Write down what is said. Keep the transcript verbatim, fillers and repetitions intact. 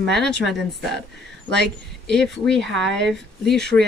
Management instead. Like if we have leash.